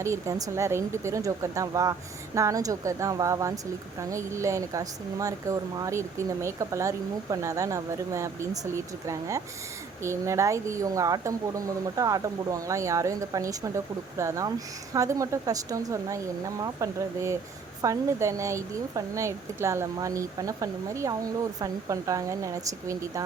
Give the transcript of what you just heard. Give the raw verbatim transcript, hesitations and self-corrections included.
இருக்கேன்னு சொல்ல, ரெண்டு பேரும் ஜோக்கர் தான் வா, நானும் ஜோக்கர் தான் வா வான்னு சொல்லி கூப்பிட்றாங்க. இல்லை எனக்கு அசிங்கமாக இருக்குது, ஒரு மாதிரி இருக்குது, இந்த மேக்கப்பெல்லாம் ரிமூவ் பண்ணாதான் நான் வருவேன் அப்படின்னு சொல்லிட்டு இருக்கிறாங்க. என்னடா இது, இவங்க ஆட்டம் போடும்போது மட்டும் ஆட்டம் போடுவாங்களாம், யாரும் இந்த பனிஷ்மெண்ட்டை கொடுக்கக்கூடாதான், அது மட்டும் கஷ்டம்னு சொன்னால் என்னம்மா பண்ணுறது, ஃபன்னு தானே, இதையும் ஃபன்னாக எடுத்துக்கலாம்லம்மா, நீ பண்ண ஃபன்னு மாதிரி அவங்களும் ஒரு ஃபன் பண்ணுறாங்கன்னு நினச்சிக்க வேண்டியதான்.